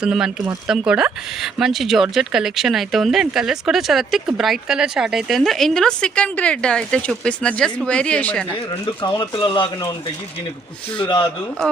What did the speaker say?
మనకి మొత్తం కూడా మంచి జార్జెట్ కలెక్షన్ అయితే ఉంది. అండ్ కలర్స్ కూడా చాలా thick bright colour chart అయితే ఉంది. ఇందులో సెకండ్ గ్రేడ్ అయితే చూపిస్తున్నారు, జస్ట్ వేరియేషన్. రెండు కమల పిల్లలాగానే ఉంటాయి. దీనికి కుచ్చుళ్ళు రాదు.